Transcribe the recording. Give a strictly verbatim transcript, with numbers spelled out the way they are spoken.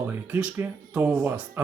Кишки, то у вас.